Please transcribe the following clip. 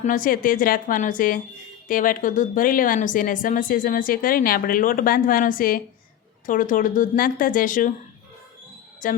છે તે જ રાખવાનો છે. તે વાટકો દૂધ ભરી લેવાનું છે અને સમસ્યા સમસ્યા કરીને આપણે લોટ બાંધવાનો છે. થોડું થોડું દૂધ નાખતા જઈશું.